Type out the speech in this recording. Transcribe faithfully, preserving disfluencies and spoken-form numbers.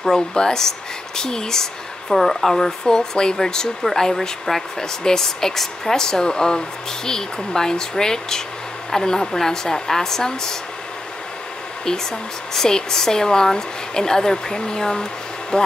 Robust teas for our full-flavored super Irish breakfast. This espresso of tea combines rich, I don't know how to pronounce that, Assams, Assams, Ceylon, and other premium black.